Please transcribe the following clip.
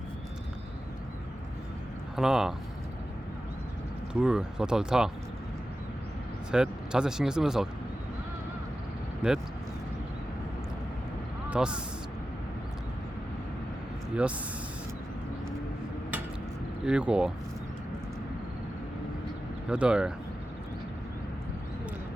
하나, 둘, 좋다 좋다. 셋, 자세 신경 쓰면서. 넷, 다섯, 여섯, 일곱, 여덟.